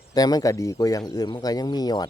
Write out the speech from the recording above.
แต่มันก็ดีกว่าอย่างอื่น มันก็ยังมียอด